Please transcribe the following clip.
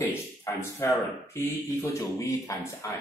Times current, P equal to V times I.